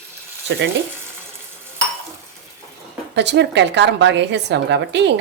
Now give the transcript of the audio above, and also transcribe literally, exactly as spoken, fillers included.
చూడండి, పచ్చిమిరపకాయలు కారం బాగా వేసేసినాం కాబట్టి.